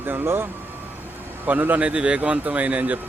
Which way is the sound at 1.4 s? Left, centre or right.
Right.